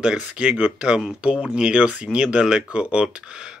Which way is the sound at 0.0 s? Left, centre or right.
Right.